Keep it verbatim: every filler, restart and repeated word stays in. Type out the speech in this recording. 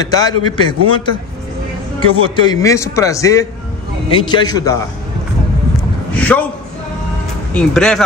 Comentário, me pergunta, que eu vou ter o imenso prazer em te ajudar. Show? Em breve.